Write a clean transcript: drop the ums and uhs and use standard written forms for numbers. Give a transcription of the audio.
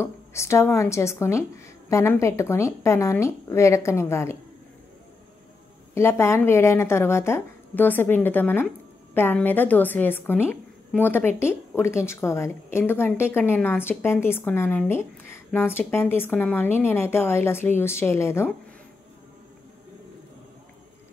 Stove on చేసుకుని పెనం పెట్టుకొని పెనాన్ని వేడెక్కనివ్వాలి. ఇలా ప్యాన్ వేడైన తర్వాత దోశ పిండితో మనం ప్యాన్ మీద దోశ వేసుకుని మూత పెట్టి ఉడికించుకోవాలి. ఎందుకంటే ఇక్కడ నేను non stick pan తీసుకున్నానండి. Non stick pan తీసుకున్న వాళ్ళని నేనైతే ఆయిల్ అసలు యూజ్ చేయలేదు.